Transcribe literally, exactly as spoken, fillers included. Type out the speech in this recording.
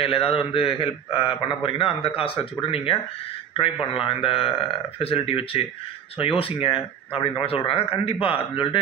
இல்லை ஏதாவது வந்து ஹெல்ப் பண்ண போகிறீங்கன்னா அந்த காசை வச்சு கூட நீங்கள் ட்ரை பண்ணலாம் இந்த ஃபெசிலிட்டி வச்சு. ஸோ யோசிங்க அப்படின்ற மாதிரி சொல்கிறாங்க. கண்டிப்பாக அப்படின்னு சொல்லிட்டு.